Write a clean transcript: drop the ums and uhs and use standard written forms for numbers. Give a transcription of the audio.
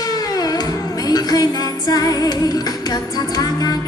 ไม่เคยแน่ใจ กับท่าทางการ